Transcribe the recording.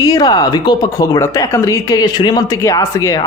ತೀರಾ ವಿಕೋಪಕ್ಕೆ ಹೋಗ್ಬಿಡುತ್ತೆ. ಯಾಕಂದ್ರೆ ಈಕೆಗೆ ಶ್ರೀಮಂತಿಕೆ ಆಸೆಗೆ.